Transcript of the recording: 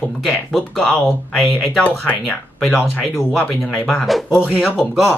ผมแกะปุ๊บก็เอาไอ้เจ้าไข่เนี่ยไปลองใช้ดูว่าเป็นยังไงบ้างโอเคครับผมก็